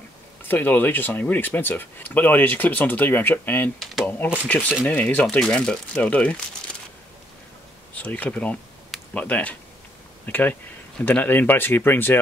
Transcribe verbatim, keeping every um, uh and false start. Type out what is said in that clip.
thirty dollars each or something, really expensive. But the idea is you clip this onto D RAM chip, and, well, I've got some chips sitting there. These aren't D RAM, but they'll do. So you clip it on like that, okay? And then that then basically brings out